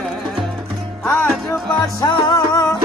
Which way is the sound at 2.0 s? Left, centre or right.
Left.